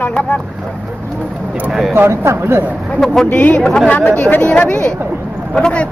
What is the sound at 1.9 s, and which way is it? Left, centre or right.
Speech, right.